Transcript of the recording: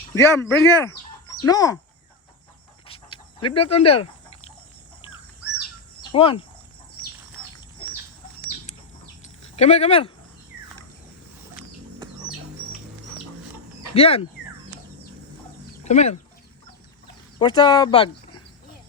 Gian, bring here. No. Leave that on there. Come on. Come here, come here. Gian. Come here. Where's the bag?